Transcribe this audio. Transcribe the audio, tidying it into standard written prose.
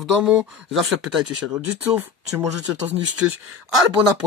W domu zawsze pytajcie się rodziców, czy możecie to zniszczyć, albo na